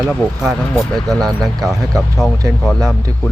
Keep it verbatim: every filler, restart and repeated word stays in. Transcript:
ระบุค่าทั้งหมดในตารางดังกล่าวให้กับช่อง เช่น คอลัมน์ที่คุณ